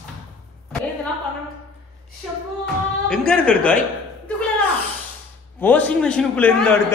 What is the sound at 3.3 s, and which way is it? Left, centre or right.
Speech, centre.